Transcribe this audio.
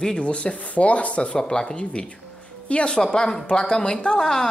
Vídeo, você força a sua placa de vídeo. E a sua placa-mãe está lá.